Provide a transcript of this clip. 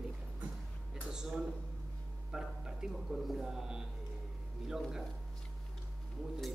Estas son, partimos con una milonga muy tradicional.